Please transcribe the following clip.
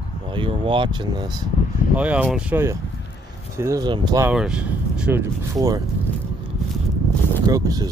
While you were watching this. Oh yeah, I want to show you. See, there's some flowers I showed you before. The crocuses.